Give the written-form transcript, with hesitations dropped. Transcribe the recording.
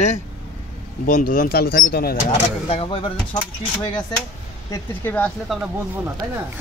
বন্ধ, যখন চালু থাকবে তখন হয়ে যাবে। আবার দেখাবো। এবার সব ঠিক হয়ে গেছে, 33 কেবি আসলে তো আমরা বুঝবো না, তাই না?